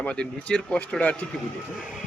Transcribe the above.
আমাদের নিচের কষ্টটা ঠিকই বুঝি।